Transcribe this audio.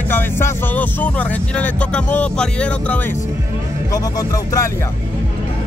Cabezazo 2-1, Argentina le toca modo paridera otra vez, como contra Australia.